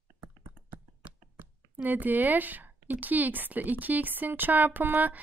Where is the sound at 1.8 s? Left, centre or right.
Right.